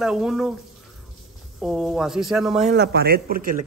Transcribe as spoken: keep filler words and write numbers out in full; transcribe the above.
Uno, o así sea nomás en la pared, porque le